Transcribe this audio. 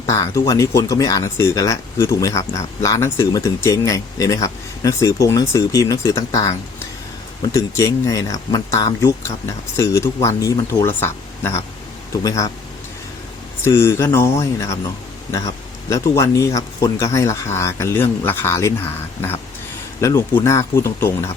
ต่างๆ ทุกวันนี้คนก็ไม่อ่านหนังสือกันแล้วคือถูกไหมครับนะครับร้านหนังสือมันถึงเจ๊งไงเห็นไหมครับหนังสือพงหนังสือพิมพ์หนังสือต่างๆ มันถึงเจ๊งไงนะครับ มันตามยุคครับนะครับ สื่อทุกวันนี้มันโทรศัพท์นะครับ ถูกไหมครับ สื่อก็น้อยนะครับเนาะนะครับ แล้วทุกวันนี้ครับคนก็ให้ราคากันเรื่องราคาเล่นหานะครับ แล้วหลวงปู่นาคพูดตรงๆนะครับ